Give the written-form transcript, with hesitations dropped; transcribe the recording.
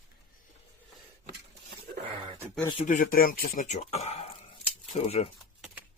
Тепер сюди же трем чесночок. Це вже.